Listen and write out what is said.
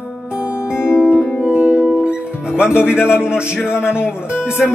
Ma quando vide la luna uscire da una nuvola, gli sembrò